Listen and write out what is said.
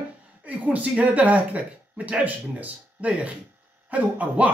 يكون السيد هذا دارها هكذاك. ما تلعبش بالناس لا يا أخي، هذو أرواح.